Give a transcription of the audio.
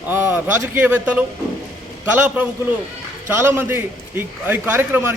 రాజకీయవేత్తలు, కళా ప్రముఖులు చాలామంది ఈ కార్యక్రమానికి.